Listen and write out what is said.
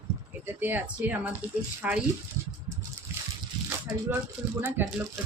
এটাতে আছে আমার দুটো শাড়ি। শাড়িগুলো আর খুলবো না, ক্যাটালগটা।